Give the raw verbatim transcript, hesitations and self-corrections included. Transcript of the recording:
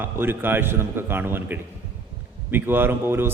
ഒരു കാഴ്ച നമുക്ക് കാണുവാൻ കഴിയും. മിക്കവാറും പൗലോസ്.